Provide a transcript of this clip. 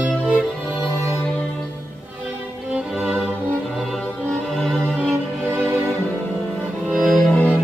(no speech)